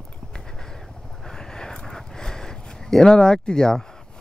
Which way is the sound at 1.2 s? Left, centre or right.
Centre.